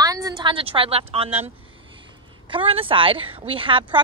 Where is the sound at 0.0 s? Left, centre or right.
Centre.